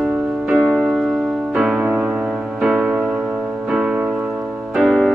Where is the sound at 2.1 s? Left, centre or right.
Centre.